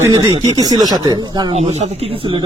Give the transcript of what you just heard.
কি কি ছিল সাথে? সাথে কি কি ছিল?